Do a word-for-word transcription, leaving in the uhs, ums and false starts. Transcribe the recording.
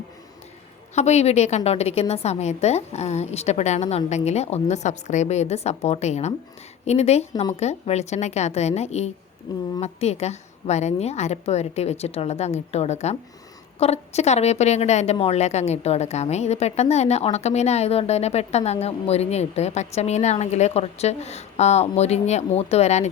അപ്പോൾ ഈ വീഡിയോ കണ്ടുകൊണ്ടിരിക്കുന്ന സമയത്ത് ഇഷ്ടപ്പെടുകയാണെന്നുണ്ടെങ്കിൽ ഒന്ന് സബ്സ്ക്രൈബ് ചെയ്ത് സപ്പോർട്ട് ചെയ്യണം. ഇനി ഇതേ നമുക്ക് വെളിച്ചെണ്ണയ്ക്കകത്ത് തന്നെ ഈ മത്തിയൊക്കെ വരഞ്ഞ് അരപ്പ് പുരട്ടി വെച്ചിട്ടുള്ളത് അങ്ങ് ഇട്ട് കൊടുക്കാം. കുറച്ച് കറിവേപ്പിലയും കൂടി അതിന്റെ മുകളിലേക്ക് അങ്ങ് ഇട്ട് കൊടുക്കാമേ. ഇത് പെട്ടെന്ന് തന്നെ ഉണക്കമീനായതുകൊണ്ട് തന്നെ പെട്ടെന്ന് അങ്ങ് മൊരിഞ്ഞ് കിട്ടും. പച്ചമീനാണെങ്കിൽ കുറച്ച് മൊരിഞ്ഞ് മൂത്ത് വരാൻ.